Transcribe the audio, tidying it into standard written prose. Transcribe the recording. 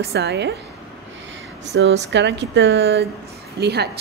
Besar ya. So sekarang kita lihat.